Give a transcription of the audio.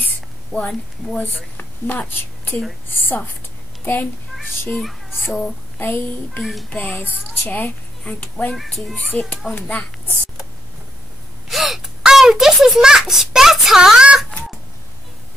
This one was much too soft. Then she saw Baby Bear's chair and went to sit on that. Oh, this is much better!